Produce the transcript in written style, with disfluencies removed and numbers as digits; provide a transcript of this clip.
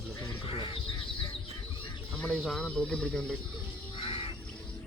സുഹൃത്തുക്കളെ, നമ്മുടെ ഈ സാധനം തൂക്കി പിടിച്ചോണ്ട്.